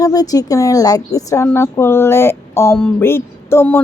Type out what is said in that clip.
এভাবে চিকেনের leg piece রান্না করলে অমৃত।